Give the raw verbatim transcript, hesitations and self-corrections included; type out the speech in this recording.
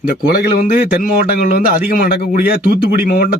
இந்த கொலைகள் வந்து தென் மாவட்டங்கள்ல வந்து அதிகமாக நடக்கக்கூடிய தூத்துக்குடி மாவட்டம்.